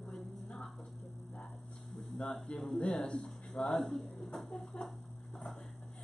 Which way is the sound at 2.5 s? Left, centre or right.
Centre.